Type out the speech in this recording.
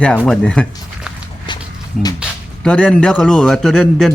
ท้งวดนี้ ตัวเด่นเดี๋ยวก็รู้ว่าตัวเด่นเด่น